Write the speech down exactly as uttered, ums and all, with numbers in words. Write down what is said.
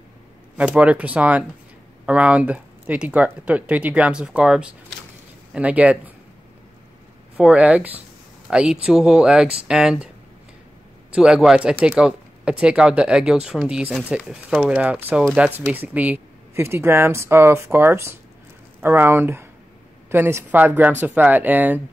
My butter croissant, around thirty, thirty grams of carbs, and I get four eggs. I eat two whole eggs and two egg whites. I take out I take out the egg yolks from these and t- throw it out. So that's basically fifty grams of carbs, around twenty-five grams of fat, and